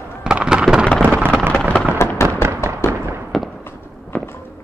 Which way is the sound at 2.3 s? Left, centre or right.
Right.